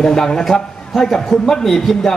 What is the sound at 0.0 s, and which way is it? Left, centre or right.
A man's voice, centre.